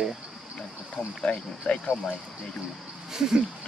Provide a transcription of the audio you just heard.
ដល់ក៏ធំស្អែកស្អែកធំហើយនេះយូរ។